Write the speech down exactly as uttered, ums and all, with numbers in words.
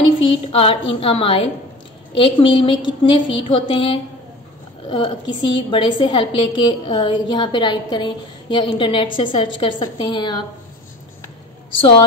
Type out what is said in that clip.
Many feet are in a mile? एक मील में कितने फीट होते हैं? आ, किसी बड़े से हेल्प लेके यहाँ पे राइट करें या इंटरनेट से सर्च कर सकते हैं आप। सौ।